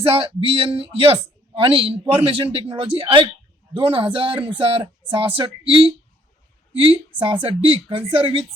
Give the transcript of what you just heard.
BNS आणि information technology act 2000 नुसार 66E, 66D concern with.